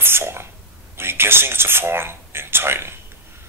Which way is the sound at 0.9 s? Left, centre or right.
Right.